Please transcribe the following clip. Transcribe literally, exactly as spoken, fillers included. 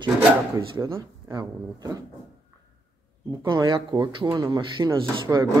Kako izgleda, evo unutra. Bukvalno jako očuvana mašina za svoje godine.